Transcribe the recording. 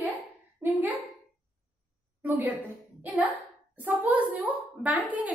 ನಿಮ್ಗೆ ಮುಗಿಯುತ್ತೆ. ಇನ್ನ ಸಪೋಸ್ ನೀವು ಬ್ಯಾಂಕಿಂಗ್.